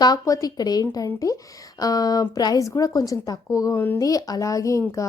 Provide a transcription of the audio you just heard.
కాకపోతే ఇక్కడ ఏంటంటే ప్రైస్ కూడా కొంచెం తక్కువగా ఉంది. అలాగే ఇంకా.